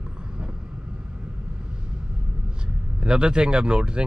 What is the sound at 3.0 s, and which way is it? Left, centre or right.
Speech, centre.